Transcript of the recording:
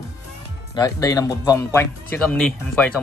Đấy, đây là một vòng quanh chiếc âm ly, em quay cho.